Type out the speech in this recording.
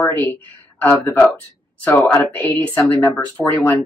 Of the vote. So out of the 80 assembly members, 41